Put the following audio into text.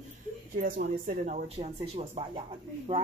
She just wanted to sit in our chair and say she was Bayani, right?